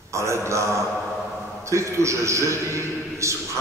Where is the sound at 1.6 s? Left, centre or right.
Right.